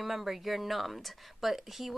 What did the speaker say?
Remember, you're numbed, but he